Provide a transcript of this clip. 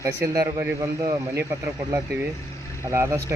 ತಹಸೀಲ್ದಾರ್ ಬಳಿ ಬಂದು ಮನವಿ ಪತ್ರ ಕೊಡ್ಲತ್ತೀವಿ. ಅದು ಆದಷ್ಟು.